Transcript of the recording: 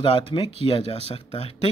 रात में किया जा सकता है, ठीक।